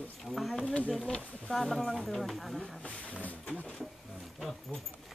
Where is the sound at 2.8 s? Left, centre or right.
Left.